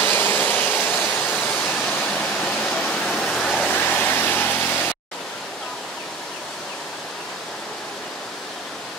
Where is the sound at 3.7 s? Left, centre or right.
Left.